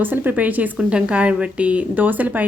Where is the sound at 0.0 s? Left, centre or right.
Right.